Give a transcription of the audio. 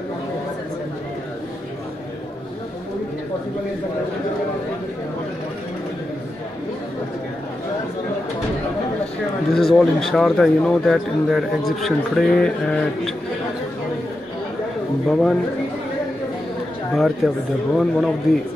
This is all in Sharda, you know that in that exhibition today at Bhavan, Bharatiya Vidya Bhavan, one of the